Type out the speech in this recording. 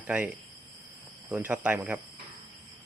ใกล้ โดนช็อตตายหมดครับ